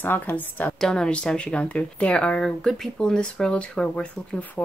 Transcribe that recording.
And all kinds of stuff. Don't understand what you're going through. There are good people in this world who are worth looking for.